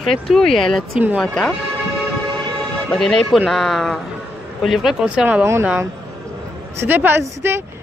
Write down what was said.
Retour ya la team Wata, bakendaki mpona kolivrer concert na bango na c'était pas c'était.